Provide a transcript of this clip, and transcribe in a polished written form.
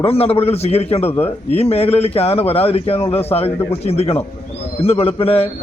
ഉടൻ നടപടികൾ സ്വീകരിക്കേണ്ടത് ഈ മേഖലയിലേക്ക് ആന വരാതിരിക്കാനുള്ള സാഹചര്യത്തെക്കുറിച്ച് ചിന്തിക്കണം. ഇന്ന് വെളുപ്പിനെ